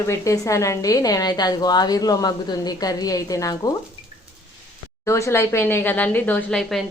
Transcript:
పెట్టేశానండి నేనైతే. అది ఆవిరిలో మగ్గుతుంది కర్రీ అయితే నాకు. దోశలు అయిపోయినాయి కదండి. దోశలు అయిపోయిన.